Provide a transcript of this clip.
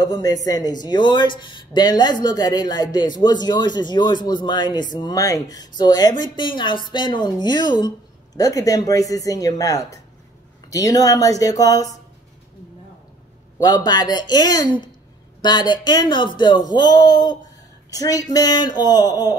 Government saying is yours, then let's look at it like this. What's yours is yours, what's mine is mine. So everything I've spent on you, look at them braces in your mouth. Do you know how much they cost? No. Well, by the end of the whole treatment or